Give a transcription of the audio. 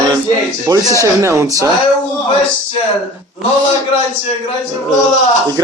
Bolicie się w neuntrze. Na EU weźcie! Lola grajcie, grajcie w Lola!